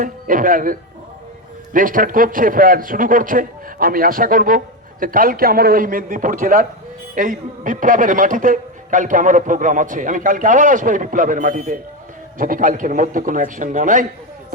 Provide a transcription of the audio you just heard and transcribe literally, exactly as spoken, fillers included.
FIR register করছে, FIR শুরু করছে। আমি আশা করব যে কালকে আমারও এই মেদিনীপুর জেলার এই বিপ্লবের মাটিতে কালকে আমারও প্রোগ্রাম আছে। আমি কালকে আবার আসবো এই বিপ্লবের মাটিতে। যদি কালকের মধ্যে কোনো অ্যাকশন না নেয়।